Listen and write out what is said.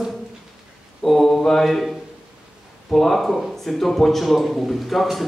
Polako se to počelo gubiti. Kako se